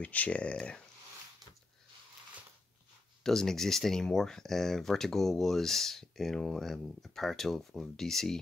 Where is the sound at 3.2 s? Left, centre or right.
Centre.